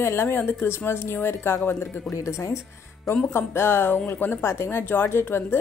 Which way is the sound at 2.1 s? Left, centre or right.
Left.